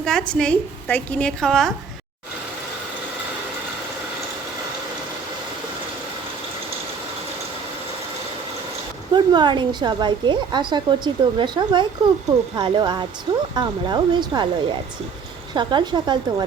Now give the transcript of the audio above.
গাছ নেই, তাই কিনে খাওয়া। গুড মর্নিং সবাইকে, আশা করছি তোমরা সবাই খুব খুব ভালো আছো, আমরাও বেশ ভালোই আছি। সকাল সকাল তোমাদের।